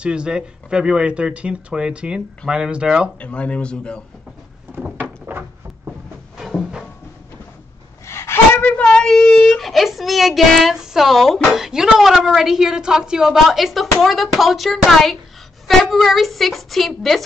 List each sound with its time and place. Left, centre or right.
0.0 s speech: centre
3.2 s speech: left
4.8 s a sound: right
5.3 s cupboard open or close: right
8.1 s gasp: left
8.6 s a woman's voice: left; by 17.2 s centre